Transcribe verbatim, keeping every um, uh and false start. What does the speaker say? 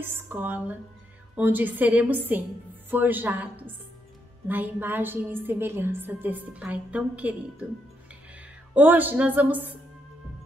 Escola, onde seremos sim forjados na imagem e semelhança desse Pai tão querido. Hoje nós vamos